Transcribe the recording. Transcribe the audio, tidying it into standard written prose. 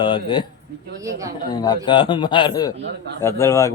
எங்கள் அக்கா மாறு வெத்தலை பாக்கு.